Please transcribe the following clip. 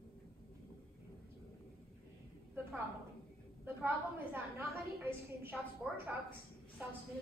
The problem. The problem is that not many ice cream shops or trucks sell smooth.